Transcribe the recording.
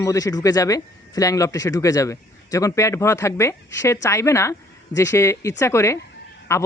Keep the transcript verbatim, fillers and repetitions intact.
মধ্যে সে ঢুকে যাবে, ফ্লাইং লফটে সে ঢুকে যাবে। যখন পেট ভরা থাকবে সে চাইবে না যে সে ইচ্ছা করে।